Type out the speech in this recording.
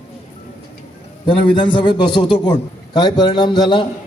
त्यांना विधानसभेत बसवतो कोण? काय परिणाम झाला?